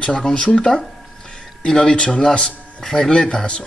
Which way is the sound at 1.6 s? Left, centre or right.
Centre.